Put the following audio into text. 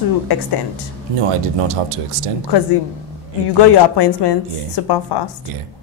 To extend? No, I did not have to extend. Because you got your appointment super fast. Yeah.